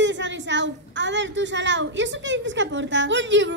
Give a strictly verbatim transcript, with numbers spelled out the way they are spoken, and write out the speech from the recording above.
Desaguisáu. A ver, tú, saláu, ¿y eso qué dices que aporta? Un llibru.